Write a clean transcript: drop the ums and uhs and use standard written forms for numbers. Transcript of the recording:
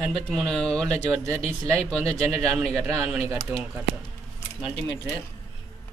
83 voltage வருது டிசியில். இப்போ வந்து ஜென்ரேட்டர் ஆன் பண்ணி காட்டுறேன். ஆன் பண்ணி காட்டுவோம், காட்டுறேன். மல்டிமீட்ரு.